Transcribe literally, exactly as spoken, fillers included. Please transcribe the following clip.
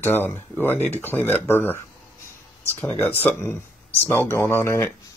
Done. Ooh, I need to clean that burner. It's kinda got something smell going on in it.